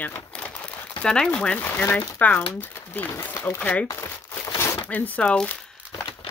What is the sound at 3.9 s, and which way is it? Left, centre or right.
Crumpling, left.